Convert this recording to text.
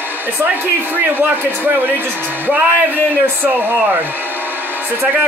It's like E3 and Watkins Glen where they just drive it in there so hard. Since I got